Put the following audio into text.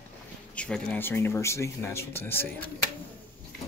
Trevecca Nazarene University, Nashville, Tennessee.